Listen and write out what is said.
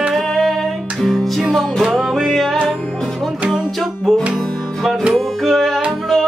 Chỉ mong bờ mi em luôn luôn chút buồn và nụ cười em luôn.